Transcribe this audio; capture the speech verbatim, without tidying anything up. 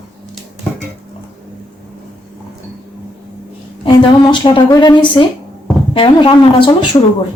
এই দেখো মশলাটা করে নিছি, এখন রান্নাটা চলো শুরু করি।